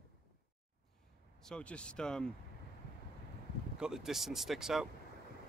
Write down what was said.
So just got the distance sticks out.